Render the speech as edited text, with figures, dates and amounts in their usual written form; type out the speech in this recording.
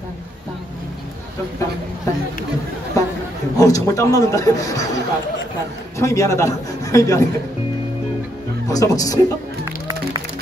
정말 땀나는다. 형이 미안하다. 형이 미안해. 박수 한번 주세요.